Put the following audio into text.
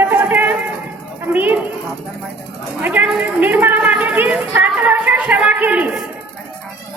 होते. मी माझ्या निर्मला मातेची 7 वर्ष सेवा केली.